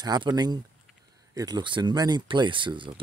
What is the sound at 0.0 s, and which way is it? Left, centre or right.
Speech, centre.